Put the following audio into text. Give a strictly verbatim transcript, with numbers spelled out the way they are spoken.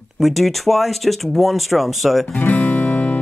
We do twice just one strum, so.